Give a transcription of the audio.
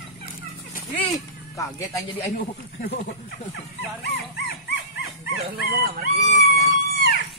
Ih, kaget aja di ayo. Ngomong lah Martinus nah.